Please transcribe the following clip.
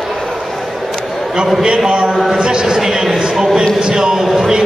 Don't forget our concession stand is open till 3.